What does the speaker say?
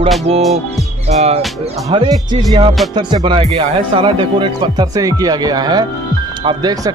पूरा वो हर एक चीज यहाँ पत्थर से बनाया गया है, सारा डेकोरेट पत्थर से ही किया गया है। आप देख सकते।